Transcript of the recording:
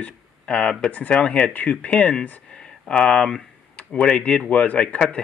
But since I only had two pins, what I did was I cut the